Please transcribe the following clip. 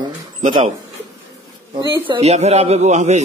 बताओ, या फिर आप वहाँ भेज।